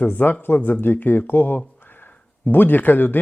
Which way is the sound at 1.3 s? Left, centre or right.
Left.